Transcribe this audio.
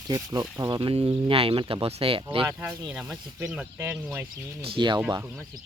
เก็บโลด เพราะว่ามันใหญ่มันก็บ่แซ่บ เพราะว่าทางนี้นะมันสิเป็นหมากแตงหน่วยสีนี่ เขียวบ่ ทางพุ้นมันสิเ